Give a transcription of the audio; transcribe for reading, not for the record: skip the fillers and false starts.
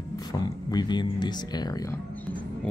From within this area.